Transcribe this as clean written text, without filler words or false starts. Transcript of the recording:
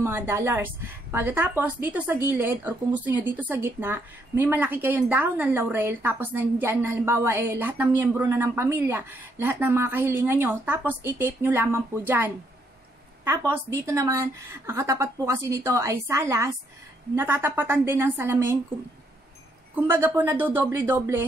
Mga dollars. Pagkatapos, dito sa gilid, or kung gusto nyo dito sa gitna, may malaki kayong dahon ng laurel, tapos nandyan, halimbawa, lahat ng miyembro na ng pamilya, lahat ng mga kahilingan nyo, tapos i-tape nyo lamang po dyan. Tapos, dito naman, ang katapat po kasi nito ay salas, natatapatan din ng salamin. Kumbaga po, nadodoble-doble.